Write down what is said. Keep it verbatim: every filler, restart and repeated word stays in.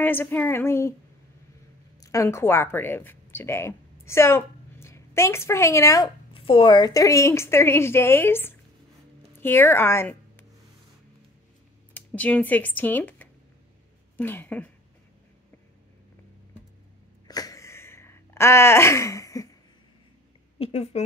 Is apparently uncooperative today. So thanks for hanging out for thirty Inks, thirty Days here on June sixteenth. uh, you've been